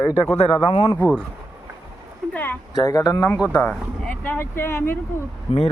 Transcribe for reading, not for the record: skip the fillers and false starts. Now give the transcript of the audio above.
এটা কোথায়? রাধামোহনপুর। জায়গাটার নাম কোথায়? এটা হচ্ছে মিরপুর।